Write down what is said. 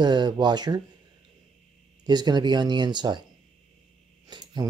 washer is going to be on the inside. And